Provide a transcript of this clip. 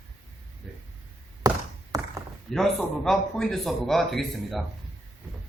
네. 이런 서브가 포핸드 서브가 되겠습니다.